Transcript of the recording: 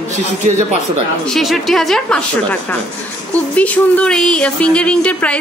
66,500 টাকা। 66,500 টাকা। খুবই সুন্দর এই ফিঙ্গারিংটার প্রাইস।